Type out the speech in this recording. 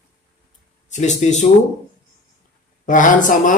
Slis tisu, bahan sama.